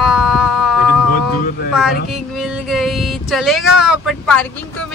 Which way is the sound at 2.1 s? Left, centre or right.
Centre.